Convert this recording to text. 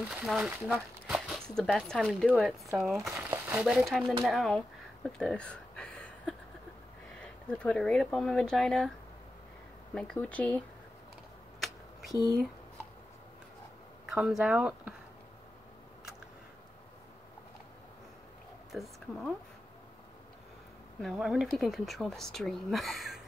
Not, this is the best time to do it, so no better time than now. Look at this. Just put it right up on my vagina, my coochie, pee comes out. Does this come off? No, I wonder if you can control the stream.